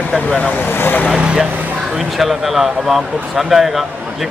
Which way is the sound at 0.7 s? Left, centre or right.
Left.